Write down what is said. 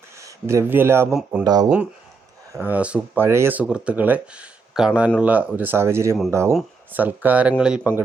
ദ്രവ്യലാഭം ഉണ്ടാവും. പഴയ സുഹൃത്തുക്കളെ കാണാനുള്ള ഒരു സാഹചര്യമുണ്ടാവും. സൽക്കാരങ്ങളിൽ.